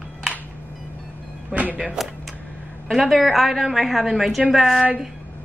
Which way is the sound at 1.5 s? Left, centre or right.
Right.